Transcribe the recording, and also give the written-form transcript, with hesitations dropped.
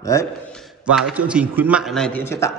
Đấy. Và cái chương trình khuyến mại này thì em sẽ tặng.